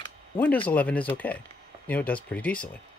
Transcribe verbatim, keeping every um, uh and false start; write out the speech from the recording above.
Windows eleven is okay. You know, it does pretty decently.